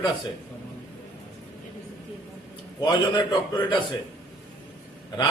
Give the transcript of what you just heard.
আছে? কয়জনের ডক্টরেট আছে?